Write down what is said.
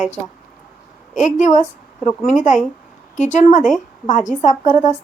एक दिवस रुक्मिणीताई किचनमध्ये भाजी साफ करत.